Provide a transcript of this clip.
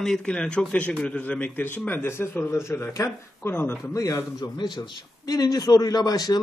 Yetkililerine çok teşekkür ediyoruz emekleri için. Ben de size soruları çözerken konu anlatımında yardımcı olmaya çalışacağım. Birinci soruyla başlayalım.